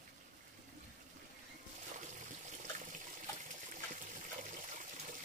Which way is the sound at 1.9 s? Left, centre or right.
Right.